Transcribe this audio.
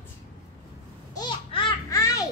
A-R-I.